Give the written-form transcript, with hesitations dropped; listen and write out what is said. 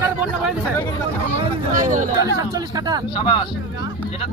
বন্যা হয়ে গেছে। 40 48 কাটা। সাবাস। এটা।